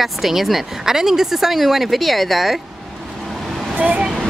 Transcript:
Disgusting, isn't it? I don't think this is something we want to video though.